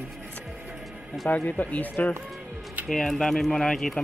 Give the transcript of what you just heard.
Ang tawag dito, Easter. Kaya ang dami mo nakikita.